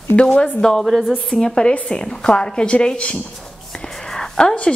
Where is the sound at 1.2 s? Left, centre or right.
Centre.